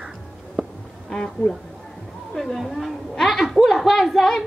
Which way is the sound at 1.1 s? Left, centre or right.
Centre.